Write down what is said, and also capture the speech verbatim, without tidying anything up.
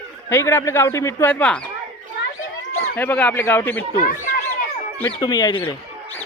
हे इकडे आपले गावठी मिट्टू आहेत बा. हे बघा आपले गावठी मिट्टू. मिट्टू मी आहे तिकडे.